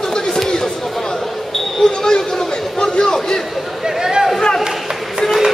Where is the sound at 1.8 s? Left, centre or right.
Centre.